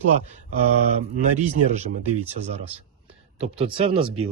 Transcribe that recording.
На різні режими. Дивіться зараз. Тобто це в нас білий.